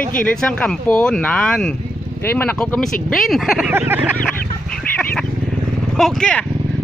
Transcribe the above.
Kilid sang kampo nan. Kay manakop kami sigbin. Okay ah.